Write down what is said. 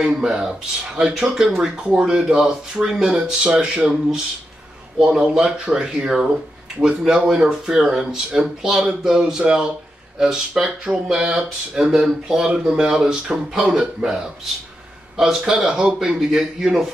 Maps. I took and recorded 3-minute sessions on Aletra here with no interference and plotted those out as spectral maps and then plotted them out as component maps. I was kind of hoping to get